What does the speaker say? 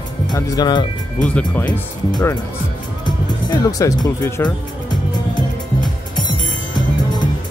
And it's gonna boost the coins. Very nice. It looks like a cool feature.